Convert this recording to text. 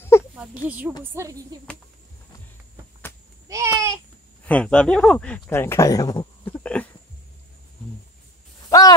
Mabisyo mo sarili mo. Be! Sabi mo, kaya-kaya mo. Ah!